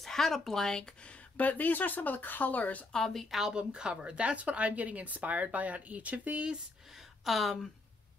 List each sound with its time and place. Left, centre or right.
0.0 s speech: centre
1.0 s speech: left
2.9 s a woman's voice: centre
3.3 s a woman's voice: centre
7.2 s a woman's voice: centre